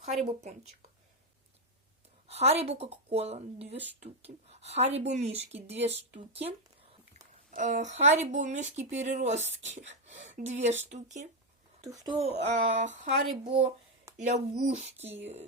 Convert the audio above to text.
Харибо пончик. Харибо Кока-Кола, две штуки. Харибо мишки, две штуки. Харибо мишки переростки, две штуки. То что Харибо лягушки.